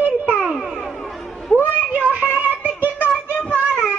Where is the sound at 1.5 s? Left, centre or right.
Right.